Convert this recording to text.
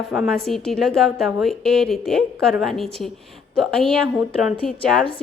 બાફવામાં city લગાવતા હોય એ રીતે કરવાની છે. તો અહીંયા હું 3થી 4.